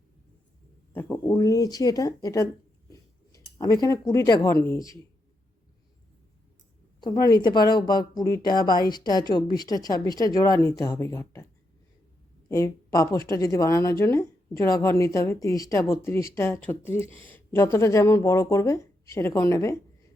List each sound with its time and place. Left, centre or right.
0.9 s a woman's voice: centre
2.9 s a sound: centre
4.6 s a woman's voice: centre
7.0 s a woman's voice: centre
12.5 s a woman's voice: centre